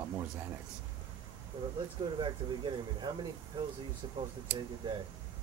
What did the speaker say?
More Xanax. But let's go back to the beginning. I mean, how many pills are you supposed to take a day?